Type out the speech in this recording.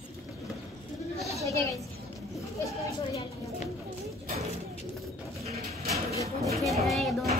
देखिए गाइस, इसको भी छोड़ जाएंगे। खेल रहे हैं ये दोनों।